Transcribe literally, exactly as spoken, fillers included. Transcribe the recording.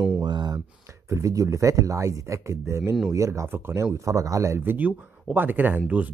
في الفيديو اللي فات، اللي عايز يتأكد منه يرجع في القناة ويتفرج على الفيديو. وبعد كده هندوس.